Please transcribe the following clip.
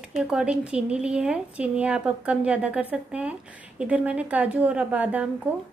के अकॉर्डिंग चीनी ली है, चीनी आप अब कम ज़्यादा कर सकते हैं। इधर मैंने काजू और बादाम को